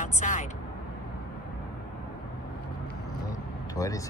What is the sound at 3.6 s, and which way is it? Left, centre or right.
Speech, centre.